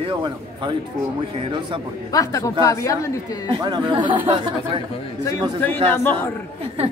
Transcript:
Bueno, Fabi estuvo muy generosa porque. Basta con Fabi, hablen de ustedes. Bueno, pero fue en tu casa. Soy un amor.